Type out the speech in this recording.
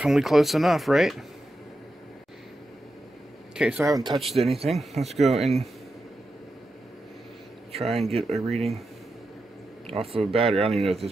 Definitely close enough, right? Okay, so I haven't touched anything. Let's go and try and get a reading off of a battery. I don't even know if this